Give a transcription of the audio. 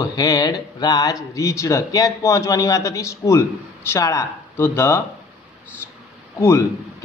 હેડ રાજ reached, ક્યાં પહોંચવાની વાત હતી? સ્કૂલ, શાળા, તો the school.